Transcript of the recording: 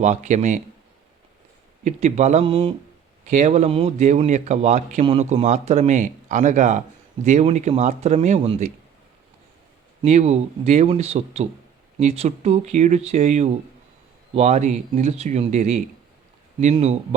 వాక్యమే. ఇట్టి బలము కేవలము దేవుని యొక్క వాక్యమునకు మాత్రమే, అనగా దేవునికి మాత్రమే ఉంది. నీవు దేవుని సొత్తు. నీ చుట్టూ కీడు చేయు వారి నిలుచుయుండిరి. నిన్ను.